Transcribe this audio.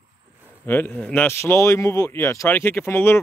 Good. Now slowly move. Yeah, try to kick it from a little.